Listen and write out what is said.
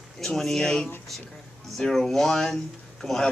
28 01. Come on, help.